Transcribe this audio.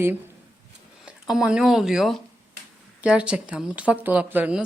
Ama ne oluyor? Gerçekten mutfak dolaplarınız.